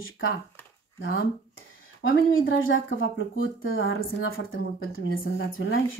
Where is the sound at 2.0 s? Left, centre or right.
Left.